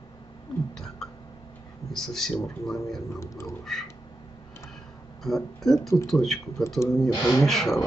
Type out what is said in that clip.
Вот так. Не совсем равномерно было уж. А эту точку, которая мне помешала,